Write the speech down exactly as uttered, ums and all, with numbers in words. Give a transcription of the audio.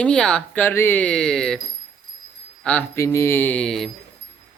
Ya garip. Ah benim.